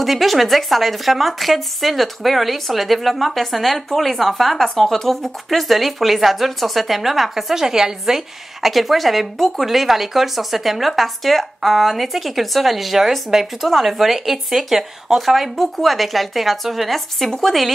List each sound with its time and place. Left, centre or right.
0.0 s speech: centre
7.5 s a woman's voice: centre
8.6 s speech: centre